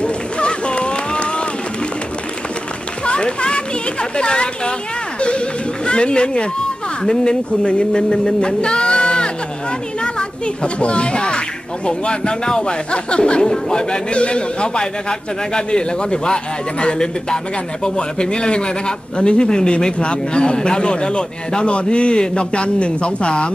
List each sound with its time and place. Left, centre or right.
0.0 s run: left
3.1 s children playing: left
4.2 s a man's voice: left
5.9 s a man's voice: left
13.4 s speech: left
14.1 s a man's voice: left